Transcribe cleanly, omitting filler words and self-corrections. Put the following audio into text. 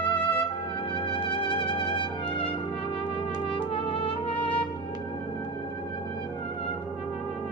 (no speech)